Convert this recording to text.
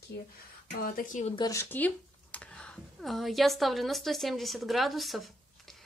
Такие вот горшки. Я ставлю на 170 градусов.